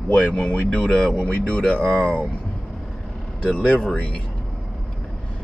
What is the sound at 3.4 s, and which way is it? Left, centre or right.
Speech, left.